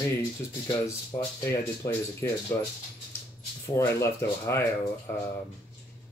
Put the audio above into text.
Me, just because, well, A, I did play as a kid, but before I left Ohio,